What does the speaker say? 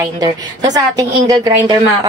Grinder. So sa ating angle grinder mga